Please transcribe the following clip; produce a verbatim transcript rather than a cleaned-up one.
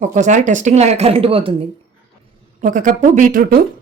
ఒక్కోసారి టెస్టింగ్ లాగా కరెంటు పోతుంది. ఒక కప్పు బీట్రూట్.